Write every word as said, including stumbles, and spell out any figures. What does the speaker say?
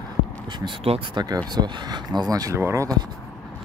В общем, ситуация такая, все, назначили ворота.